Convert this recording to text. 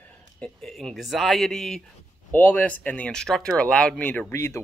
Anxiety, all this, and the instructor allowed me to read the